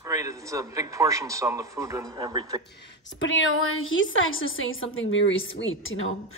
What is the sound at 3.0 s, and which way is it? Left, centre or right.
A woman's voice, left.